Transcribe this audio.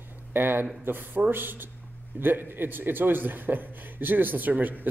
And the first, it's always, you see this in certain marriages,